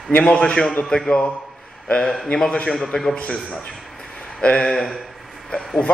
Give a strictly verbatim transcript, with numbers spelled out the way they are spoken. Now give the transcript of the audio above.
Nie może się do tego, nie może się do tego przyznać.